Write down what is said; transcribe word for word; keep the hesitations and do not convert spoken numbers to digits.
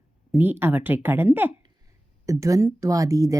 நீ அவற்றை கடந்த துவந்த்வாதீத.